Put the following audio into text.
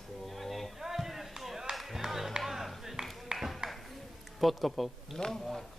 Potkopol. No.